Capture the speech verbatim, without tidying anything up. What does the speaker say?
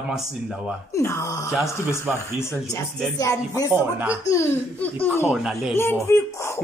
Amasini lawa. No. Just besibavisa nje ukuthi Just le siyanivisa ikhona. Ikhona lento. Lento.